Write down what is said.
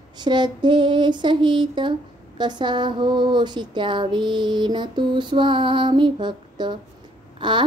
श्रद्धेसहित कसा होशी त्यावीण तू स्वामी भक्त.